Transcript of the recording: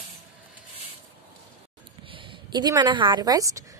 ఇది మన హార్వెస్ట్.